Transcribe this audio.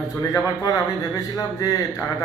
চলে যাওয়ার পর আমি ভেবেছিলাম যে টাকাটা।